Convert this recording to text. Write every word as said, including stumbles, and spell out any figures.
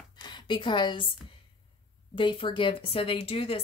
Because they forgive. So they do this.